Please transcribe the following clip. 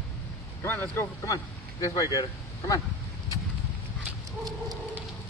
Come on, let's go. Come on. This way, Gator. Come on.